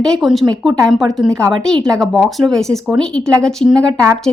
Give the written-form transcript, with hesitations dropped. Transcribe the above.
అంటే కొంచెం ఎక్కువ టైం పడుతుంది కాబట్టి ఇట్లాగా బాక్స్లో వేసేసుకొని ఇట్లాగా చిన్నగా ట్యాప్.